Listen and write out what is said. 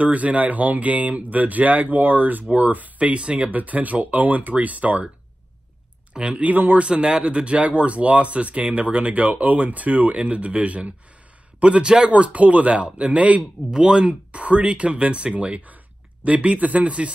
Thursday night home game, the Jaguars were facing a potential 0-3 start. And even worse than that, if the Jaguars lost this game, they were going to go 0-2 in the division. But the Jaguars pulled it out, and they won pretty convincingly. They beat the Tennessee